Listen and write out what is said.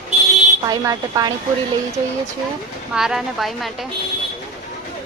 ભાઈ માટે પાણીપુરી લઈ જઈએ છીએ, મારા અને ભાઈ માટે.